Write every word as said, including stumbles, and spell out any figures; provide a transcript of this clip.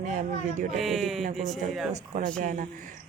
আমি ভিডিওটা এডিট না করে তো পোস্ট করা যায় না।